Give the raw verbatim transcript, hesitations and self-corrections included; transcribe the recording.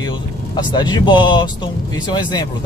A cidade de Boston. Esse é um exemplo.